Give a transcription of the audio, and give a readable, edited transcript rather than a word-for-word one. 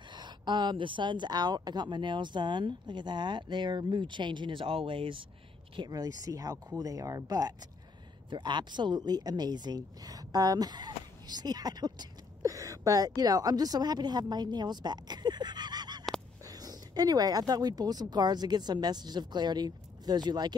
The sun's out. I got my nails done. Look at that. They're mood changing as always. You can't really see how cool they are, but they're absolutely amazing. Usually I don't do that. But, you know, I'm just so happy to have my nails back. Anyway, I thought we'd pull some cards and get some messages of clarity for those you like it.